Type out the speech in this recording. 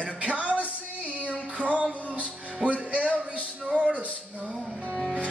And a coliseum crumbles with every snort of snow.